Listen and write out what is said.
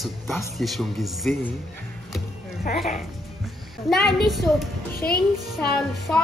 Hast du das hier schon gesehen? Nein, nicht so. Xing, Shang, Shong.